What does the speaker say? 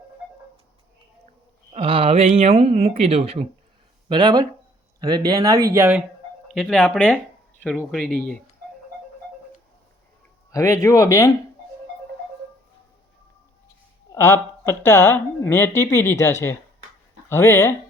હા, હવે અહીંયા હું મૂકી દઉં છું, બરાબર. હવે બેન આવી ગયા હવે, એટલે આપણે શરૂ કરી દઈએ. હવે જુઓ બેન, આ પત્તા મેં ટીપી લીધા છે. હવે.